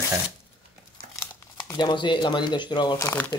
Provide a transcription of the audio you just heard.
Vediamo se la manita ci trova qualcosa di